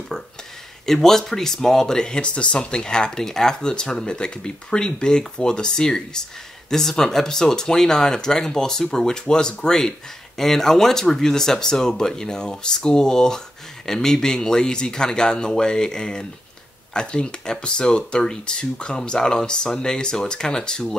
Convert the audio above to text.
It was pretty small, but it hints to something happening after the tournament that could be pretty big for the series. This is from episode 29 of Dragon Ball Super, which was great. And I wanted to review this episode, but you know, school and me being lazy kind of got in the way, and I think episode 32 comes out on Sunday, so it's kind of too